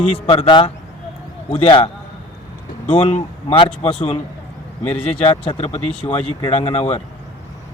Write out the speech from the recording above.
ही स्पर्धा उद्या 2 मार्चपासून मिरजेच्या छत्रपती शिवाजी क्रीडांगणावर.